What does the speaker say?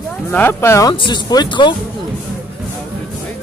Nein, bei uns ist voll trocken.